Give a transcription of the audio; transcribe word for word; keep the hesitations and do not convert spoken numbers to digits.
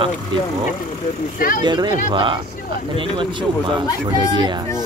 Ndipo dereva akanyanyua chuma kurejea.